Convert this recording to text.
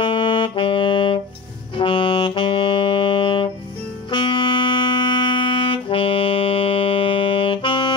(no speech)